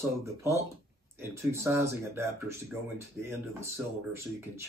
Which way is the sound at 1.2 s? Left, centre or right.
Centre.